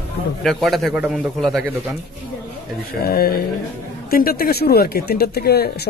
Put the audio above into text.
এটা কটা থেকে কটা পর্যন্ত খোলা থাকে দোকান এই বিষয়ে? 3টার থেকে শুরু আর কি, 3টার থেকে।